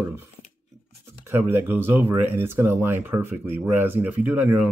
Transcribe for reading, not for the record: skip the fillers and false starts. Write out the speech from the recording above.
Sort of cover that goes over it, and it's going to align perfectly. Whereas, you know, if you do it on your own